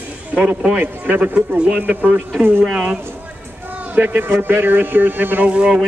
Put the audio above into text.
Total points. Trevor Cooper won the first two rounds. Second or better assures him an overall win.